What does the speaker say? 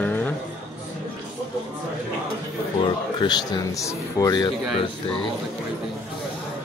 For Christian's 40th birthday.